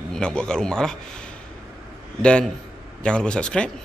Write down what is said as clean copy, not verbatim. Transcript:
Nak buat kat rumah lah. Dan jangan lupa subscribe.